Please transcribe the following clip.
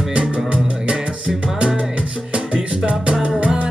Me conhece mais, está pra lá.